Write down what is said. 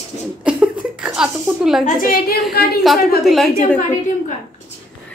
কাতুকুতু লাগছে। আচ্ছা, ATM card. কাতুকুতু লাগছে দেখো। ATM card.